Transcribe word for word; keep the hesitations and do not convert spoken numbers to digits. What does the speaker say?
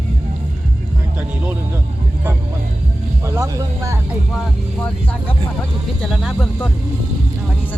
ห่างจากนี่โลนึงเด้อฝั่งมัน ลองเบิ่งว่าไอ้พอพอสร้างกับเขาสิพิจารณาเบื้องต้น วันนี้